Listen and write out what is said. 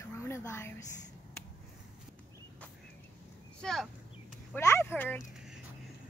Coronavirus. So, what I've heard.